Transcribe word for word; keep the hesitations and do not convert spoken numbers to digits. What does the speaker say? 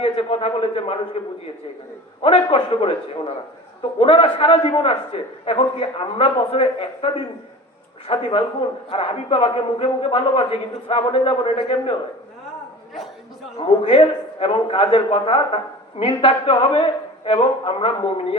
দাঁড়িয়েছে, কথা বলেছে, মানুষকে বুঝিয়েছে, এখানে অনেক কষ্ট করেছে ওনারা। তো ওনারা সারা জীবন আসছে। এখন কি আমরা বছরে একটা দিন সাথী ফাল্গুন আর হাবিব বাবাকে মুখে মুখে ভালোবাসে, কিন্তু শ্রাবণে যাবো না, এটা কেমনে হয়? মুখের এবং কাজের কথা মিল থাকতে হবে। এবং আমরা মমিনিয়া।